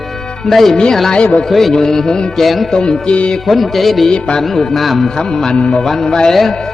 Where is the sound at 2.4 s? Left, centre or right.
Centre.